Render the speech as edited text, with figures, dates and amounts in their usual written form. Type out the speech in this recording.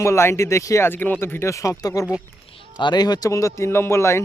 লাইনটি দেখিয়ে আজকের মতো ভিডিও সমাপ্ত করব। আর এই হচ্ছে বন্ধু 3 নম্বর লাইন।